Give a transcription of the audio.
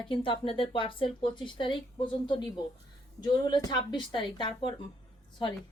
কিন্তু আপনাদের পার্সেল 25 তারিখ পর্যন্ত নিব, জোর হলে 26 তারিখ, তারপর সরি।